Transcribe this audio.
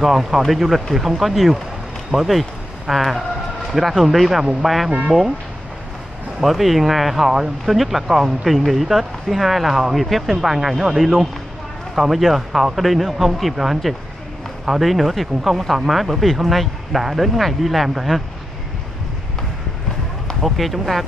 Gòn họ đi du lịch thì không có nhiều, bởi vì người ta thường đi vào mùng 3, mùng 4, bởi vì ngày họ thứ nhất là còn kỳ nghỉ Tết, thứ hai là họ nghỉ phép thêm vài ngày nữa họ đi luôn. Còn bây giờ họ có đi nữa cũng không kịp rồi anh chị. Họ đi nữa thì cũng không có thoải mái, bởi vì hôm nay đã đến ngày đi làm rồi ha. Ok, chúng ta.